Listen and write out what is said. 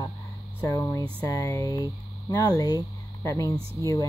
So when we say Ngali, that means you.